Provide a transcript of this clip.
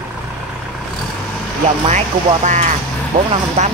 Dòng máy Kubota 4508.